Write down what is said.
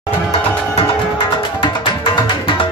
(no speech)